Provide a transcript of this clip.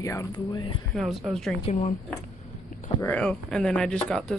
Out of the way, and I was drinking one. Copyright. Oh, and then I just got this.